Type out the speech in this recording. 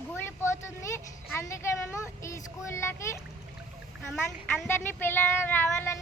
కూలిపోతుంది. అందుకే మేము ఈ స్కూళ్ళకి అందరినీ పిల్లలు రావాలని.